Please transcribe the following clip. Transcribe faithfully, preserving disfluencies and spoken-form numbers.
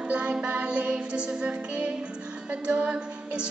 Blijkbaar leefde ze verkeerd, het dorp is.